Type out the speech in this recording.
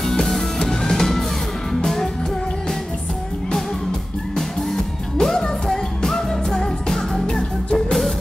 I cried in the sunlight. When I think all the times I loved you.